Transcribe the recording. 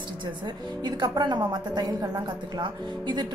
Stitches. இதுக்கப்புறம் நம்ம மற்ற தையல்கள்லாம் கற்றுக்கலாம். இது.